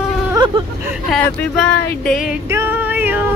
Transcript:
Happy birthday to you.